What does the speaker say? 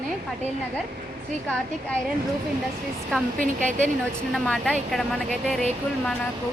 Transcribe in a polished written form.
Patel Nagar Shri Karthik iron roof industries కంపెనీకి అయితే నేను వచ్చినమాట. ఇక్కడ మనకైతే రేకులు మనకు.